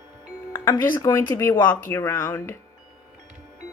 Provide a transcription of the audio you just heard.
I'm just going to be walking around.